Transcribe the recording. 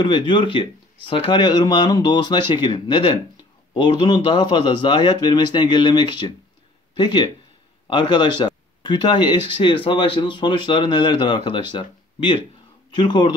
Ve diyor ki Sakarya Irmağı'nın doğusuna çekilin. Neden? Ordunun daha fazla zayiat vermesini engellemek için. Peki arkadaşlar, Kütahya Eskişehir Savaşı'nın sonuçları nelerdir arkadaşlar? 1. Türk ordusu.